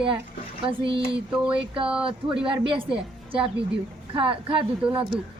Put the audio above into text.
પછી તો એક થોડી વાર બેસે, ચા પીધું, ખાધું તો નહોતું.